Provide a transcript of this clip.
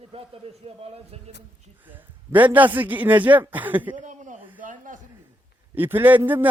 Hatta ben şuraya bağlayayım, sen kendin çift ya. Ben nasıl ineceğim? Niye amına koyayım? Daha nasıl gibi? İpilendim ya.